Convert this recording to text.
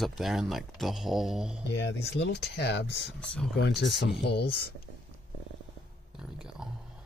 Up there in like the hole. Yeah, these little tabs go into some holes. There we go.